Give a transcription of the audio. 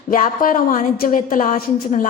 వ్యాపార వాణిజ్యవేత్తలు ఆశించిన.